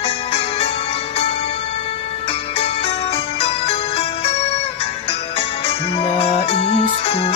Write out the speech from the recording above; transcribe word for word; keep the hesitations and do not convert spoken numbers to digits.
Nais ko.